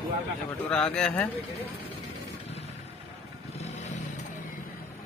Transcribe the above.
ये भटूरा आ गया है।